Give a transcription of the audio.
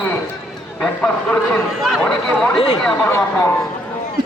Back pass করেছেন মণিকে, মণি থেকে আবার আপন।